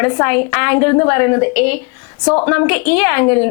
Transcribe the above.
Sign angle എന്ന് പറയുന്നത് A. So നമുക്ക് ഈ ആംഗിൾ.